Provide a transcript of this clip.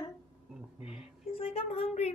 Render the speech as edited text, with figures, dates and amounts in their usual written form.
He's like, I'm hungry.